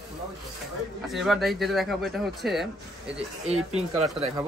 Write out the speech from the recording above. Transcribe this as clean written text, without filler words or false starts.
আচ্ছা, এবার যেটা দেখাবো এটা হচ্ছে এই যে এই পিঙ্ক কালারটা দেখাবো।